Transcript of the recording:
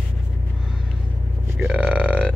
We got